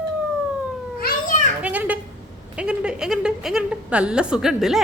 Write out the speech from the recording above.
എങ്ങനെയുണ്ട് എങ്ങനെയുണ്ട് എങ്ങനെയുണ്ട് എങ്ങനെയുണ്ട്? നല്ല സുഖമുണ്ട് അല്ലേ?